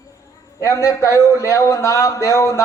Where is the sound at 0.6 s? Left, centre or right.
Left.